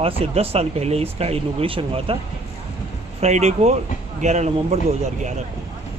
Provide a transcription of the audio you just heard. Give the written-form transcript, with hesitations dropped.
आज से 10 साल पहले इसका इनॉग्रेशन हुआ था, फ्राइडे को 11 नवंबर 2011 को।